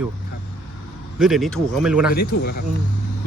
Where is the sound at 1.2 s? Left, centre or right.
Centre.